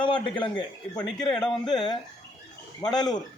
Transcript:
மரவாட்டு கிழங்கு இப்போ நிற்கிற இடம் வந்து வடலூர்.